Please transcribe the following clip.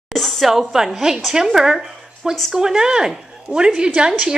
It's so fun. Hey, Timber, what's going on? What have you done to your